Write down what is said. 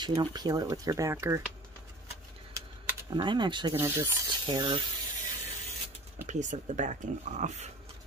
Sure you don't peel it with your backer. And I'm actually going to just tear a piece of the backing off.